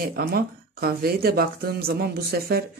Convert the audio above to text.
Ama kahveye de baktığım zaman bu sefer.